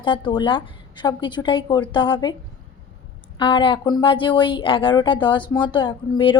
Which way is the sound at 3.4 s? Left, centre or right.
Centre.